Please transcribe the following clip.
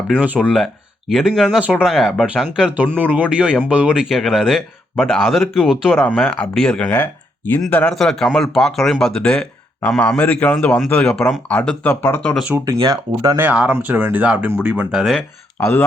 அப்படின்னு சொல்ல, எடுங்கன்னு தான் சொல்கிறாங்க. பட் சங்கர் 90 கோடியோ 80 கோடி கேட்குறாரு. பட் அதற்கு ஒத்து வராமல் அப்படியே இருக்காங்க. இந்த நேரத்தில் கமல் பார்க்குறதையும் பார்த்துட்டு நம்ம அமெரிக்காலேருந்து வந்ததுக்கப்புறம் அடுத்த படத்தோட ஷூட்டிங்கை உடனே ஆரம்பிச்சிட வேண்டியதான் அப்படின்னு முடிவு பண்ணிட்டாரு. அதுதான்.